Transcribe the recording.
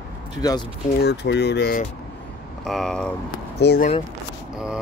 2004 Toyota 4Runner.